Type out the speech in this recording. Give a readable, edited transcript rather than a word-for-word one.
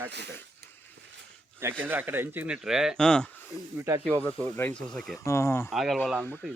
ಹಾಕ್ಬಿಟ್ಟೆ. ಯಾಕೆಂದ್ರೆ ಆ ಕಡೆ ಹೆಂಚಿಗೆ ನೆಟ್ರೆ ವಿಟಾಚಿ ಹೋಗ್ಬೇಕು ಡ್ರೈನ್ ಸೋಸಕ್ಕೆ. ಹಾಂ ಹಾಂ ಆಗಲ್ವಲ್ಲ ಅಂದ್ಬಿಟ್ಟು.